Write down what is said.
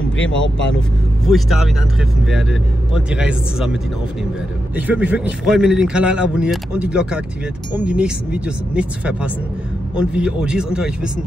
Bremer Hauptbahnhof, wo ich Darwin antreffen werde und die Reise zusammen mit ihnen aufnehmen werde. Ich würde mich wirklich freuen, wenn ihr den Kanal abonniert und die Glocke aktiviert, um die nächsten Videos nicht zu verpassen. Und wie die OGs unter euch wissen,